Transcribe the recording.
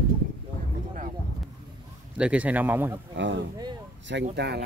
Đây cây xanh lá móng rồi. Xanh ta.